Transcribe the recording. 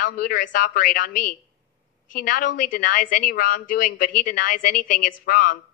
Al-Mudarris operate on me. He not only denies any wrongdoing, but he denies anything is wrong.